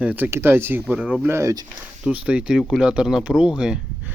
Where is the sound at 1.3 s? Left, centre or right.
Right.